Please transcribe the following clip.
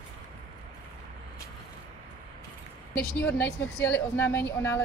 Dnešního dne jsme přijali oznámení o nálezu.